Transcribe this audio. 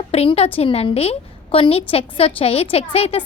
Print వచ్చిందండి. కొన్ని checks వచ్చాయి. చెక్స్ అయితే.